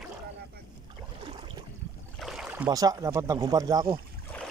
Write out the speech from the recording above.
Basa, dapat naghubad na ako.